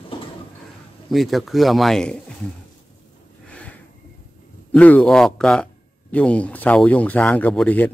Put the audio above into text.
มีแต่เครือไม้ รื้อออกก็ยุ้งเส้ายุ้งฉางก็บ่ได้เฮ็ด